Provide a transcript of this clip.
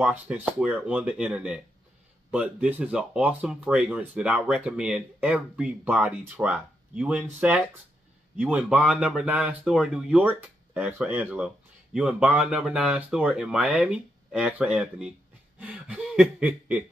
Washington Square on the internet. But this is an awesome fragrance that I recommend everybody try. You in Saks, you in Bond Number 9 store in New York, ask for Angelo. You in Bond Number 9 store in Miami, ask for Anthony.